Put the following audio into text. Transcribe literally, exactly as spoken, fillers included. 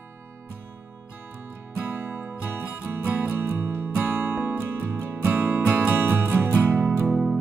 (no speech)